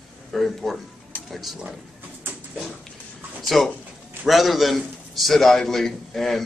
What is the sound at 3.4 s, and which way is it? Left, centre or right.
A man's voice, centre.